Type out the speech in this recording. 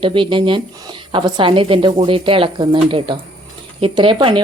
പിന്നെ ഞാൻ അവസാനം ഇതിന്റെ കൂടിയിട്ട് ഇളക്കുന്നുണ്ട് കേട്ടോ. ഇത്രേ പണി.